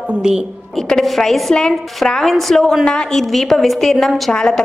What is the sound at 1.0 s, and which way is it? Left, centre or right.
A woman's voice, centre.